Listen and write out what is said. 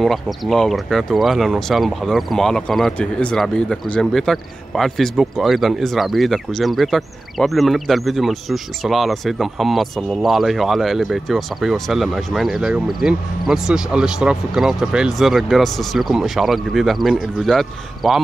ورحمة الله وبركاته، وأهلا وسهلا بحضراتكم على قناتي ازرع بإيدك وزين بيتك، وعلى الفيسبوك أيضا ازرع بإيدك وزين بيتك. وقبل ما نبدأ الفيديو ما تنسوش الصلاة على سيدنا محمد صلى الله عليه وعلى آل بيته وصحبه وسلم أجمعين إلى يوم الدين. ما تنسوش الاشتراك في القناة وتفعيل زر الجرس تصلكم إشعارات جديدة من الفيديوهات. وعم.